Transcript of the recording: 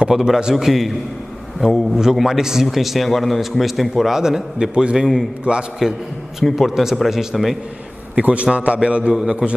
Copa do Brasil, que é o jogo mais decisivo que a gente tem agora nesse começo de temporada, né? Depois vem um clássico que é de suma importância pra gente também. E continuar na tabela.